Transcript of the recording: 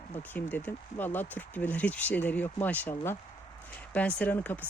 Bakayım dedim. Vallahi turp gibiler, hiçbir şeyleri yok maşallah. Ben seranın kapısı.